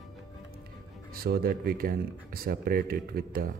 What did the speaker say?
so that we can separate it with the